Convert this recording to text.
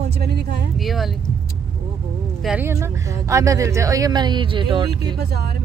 कौन सी मैंने दिखाया है? ये वाली। ओहो, प्यारी है ना? आज मैं दिल से, और ये मैंने ये जे डॉट की बाजार।